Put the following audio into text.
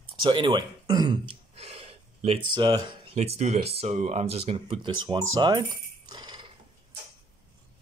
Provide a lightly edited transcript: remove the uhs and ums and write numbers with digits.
So anyway, let's do this. So I'm just going to put this one side.